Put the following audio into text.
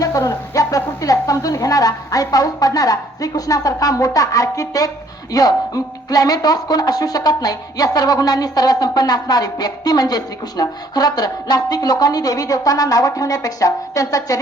करून या प्रकृतीला समजून घेणारा आणि पाऊस पडणारा श्रीकृष्णासारखा मोठा आर्किटेक्ट क्लायमेटॉस कोण असू शकत नाही. या सर्व गुणांनी सर्व संपन्न असणारी व्यक्ती म्हणजे श्रीकृष्ण. खरं तर नास्तिक लोकांनी देवी देवतांना नावं ठेवण्यापेक्षा त्यांचा चरित्र.